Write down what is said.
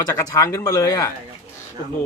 จากกระชังขึ้นมาเลยอ่ะ ใช่ครับผม โอ้โห